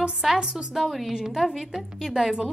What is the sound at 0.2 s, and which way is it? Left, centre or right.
A woman's voice, centre.